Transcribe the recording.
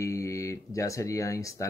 Y ya sería instalar.